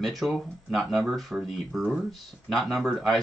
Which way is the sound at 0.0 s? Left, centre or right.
Centre.